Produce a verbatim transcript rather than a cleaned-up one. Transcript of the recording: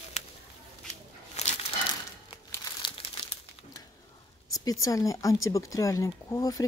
Специальный антибактериальный коврик.